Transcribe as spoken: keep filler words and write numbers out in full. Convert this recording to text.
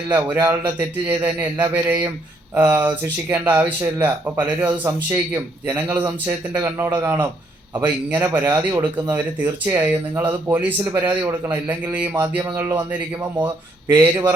ഒരാളുടെ തെറ്റ് ചെയ്തതിന് എല്ലാ പേരെയും ശിക്ഷിക്കേണ്ട ആവശ്യമില്ല. അപ്പോൾ പലരും അത് സംശയിക്കും, ജനങ്ങൾ സംശയത്തിന്റെ കണ്ണോടെ കാണും. അപ്പോൾ ഇങ്ങനെ പരാതി കൊടുക്കുന്നവർ തീർച്ചയായും നിങ്ങളത് പോലീസിൽ പരാതി കൊടുക്കണം. ഇല്ലെങ്കിൽ ഈ മാധ്യമങ്ങളിൽ വന്നിരിക്കുമ്പോൾ മോ പേര്.